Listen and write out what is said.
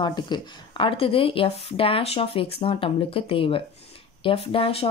நாட்டுக்கு. அடுத்தது F dash of X naught நம்மளுக்கு தேவை. F dash.